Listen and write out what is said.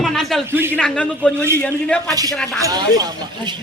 நாத்தால தூங்கினா அங்கங்க கொஞ்சம் கொஞ்சம் எனக்குனே பாத்துக்கிறான்டா.